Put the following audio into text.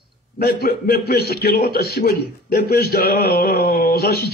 Ma yewwi-as takiluṭ, ad s-twali. Ma yewwi-as-d, ẓer